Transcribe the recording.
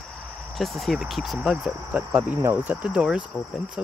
Just to see if it keeps some bugs out. But Bubby knows that the door is open, so